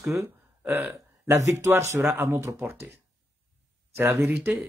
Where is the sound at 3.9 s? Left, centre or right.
Right.